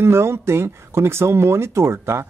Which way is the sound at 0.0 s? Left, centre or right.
Right.